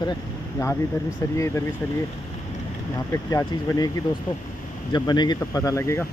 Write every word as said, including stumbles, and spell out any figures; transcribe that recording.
यहाँ भी इधर भी सरिये, इधर भी सरिये। यहाँ पे क्या चीज़ बनेगी दोस्तों, जब बनेगी तब पता लगेगा।